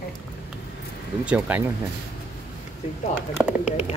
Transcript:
Đúng chiều cánh luôn này. Chứng tỏ cái.